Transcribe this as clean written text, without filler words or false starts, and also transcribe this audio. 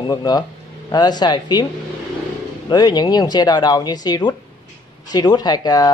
Được nữa. Xài phím. Đối với những dòng xe đời đầu như Sirius hoặc.